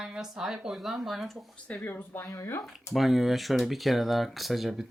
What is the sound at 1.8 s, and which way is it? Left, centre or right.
Speech, left.